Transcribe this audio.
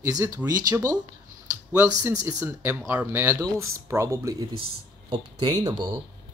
Is it reachable? Well, since it's an MR medals, probably it is obtainable.